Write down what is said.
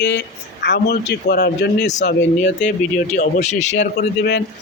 আমলটি করার জন্য সবের নিয়তে ভিডিওটি অবশ্যই শেয়ার করে দেবেন।